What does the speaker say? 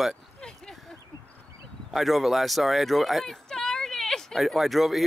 But I drove it last. Sorry, I drove it. I started. I drove it here.